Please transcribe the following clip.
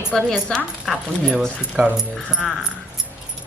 पेपरने असा कापून घ्यायचा. व्यवस्थित काढून घ्यायचं. हा.